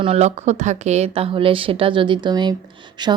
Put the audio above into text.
লক্ষ্য থাকে, তাহলে সেটা যদি তুমি